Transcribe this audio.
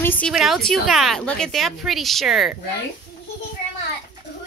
Let me see what else you got. Look at that pretty shirt. Right? Grandma.